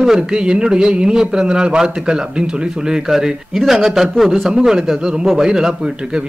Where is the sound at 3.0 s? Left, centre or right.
Centre.